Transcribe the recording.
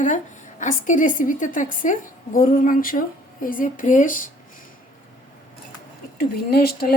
আজকের রেসিপিতে থাকছে গরুর মাংস, এই যে ফ্রেশ, একটু ভিন্ন স্টাইলে।